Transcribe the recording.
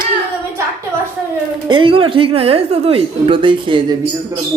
চারটে পাঁচটা হয়ে যাবে। এইগুলো ঠিক না জানিস তো, তুই দুটোতেই খেয়েছে, বিশেষ করে।